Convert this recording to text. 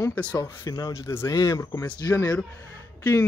Pessoal, final de dezembro, começo de janeiro, que